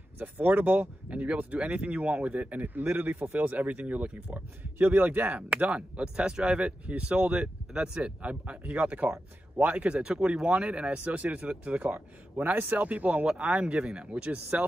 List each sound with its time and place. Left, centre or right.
0.2 s speech: right
1.2 s speech: right
3.3 s speech: right
4.3 s speech: right